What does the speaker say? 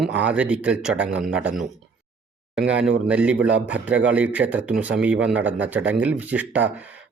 ആദരിക്കൽ ചടങ്ങും നടന്നു. വെങ്ങാനൂർ നെല്ലിവിള ഭദ്രകാളി ക്ഷേത്രത്തിനു സമീപം നടന്ന ചടങ്ങിൽ വിശിഷ്ട